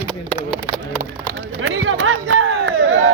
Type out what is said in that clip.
Ganiga.